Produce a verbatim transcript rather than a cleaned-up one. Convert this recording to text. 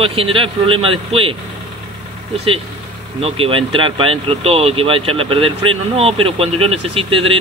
Va a generar problemas después. Entonces, no que va a entrar para adentro todo, que va a echarle a perder el freno, no, pero cuando yo necesite drenar.